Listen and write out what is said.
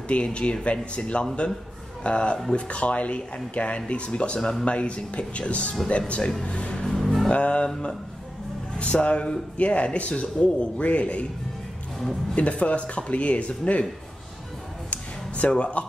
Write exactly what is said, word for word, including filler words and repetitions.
D and G events in London uh, with Kylie and Gandhi. So we got some amazing pictures with them too. Um, so yeah, and this was all really in the first couple of years of New. So we're up.